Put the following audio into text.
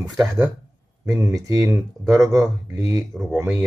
المفتاح ده من 200 درجة ل 400.